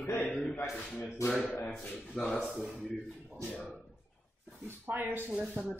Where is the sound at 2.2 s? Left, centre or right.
Centre.